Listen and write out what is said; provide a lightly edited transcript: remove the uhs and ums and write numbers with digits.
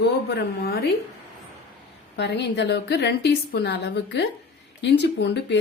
கோபுரம் மாதிரி பாருங்க. இந்த அளவுக்கு 2 டீஸ்பூன் அளவுக்கு இஞ்சி பூண்டு.